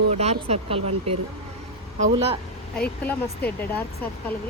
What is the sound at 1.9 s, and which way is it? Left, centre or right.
Speech, centre.